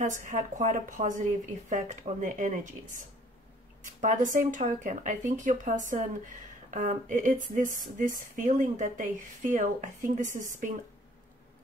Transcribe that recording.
Has had quite a positive effect on their energies. By the same token, I think your person, it's this feeling that they feel, I think this has been